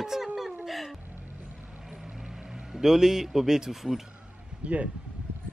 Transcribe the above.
They only obey to food. Yeah.